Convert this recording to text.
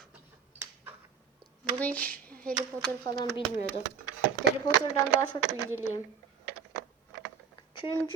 Bunu hiç Harry Potter falan bilmiyordu. Harry Potter'dan daha çok bilgiliyim. Çünkü.